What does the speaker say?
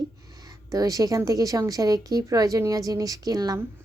তো সেখান থেকে সংসারে কি প্রয়োজনীয় জিনিস কিনলাম।